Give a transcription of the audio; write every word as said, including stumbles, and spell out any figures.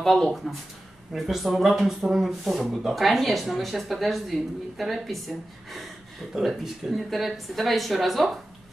Волокна. Мне кажется, в обратную сторону это тоже будет, да? Конечно, мы сейчас, подожди, не торопись. Поторопись. Не торопись. Давай еще разок.